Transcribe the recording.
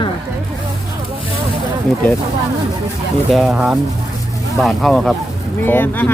มีแต่อาหารบ้านเฮาครับ ของกิน